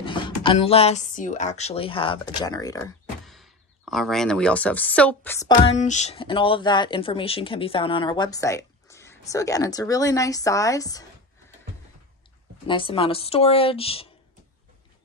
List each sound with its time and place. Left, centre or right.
0.0 s speech: centre
3.3 s speech: centre
5.8 s speech: left
12.6 s speech: left